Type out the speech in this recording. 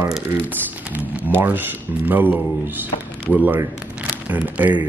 It's marshmallows with like an A.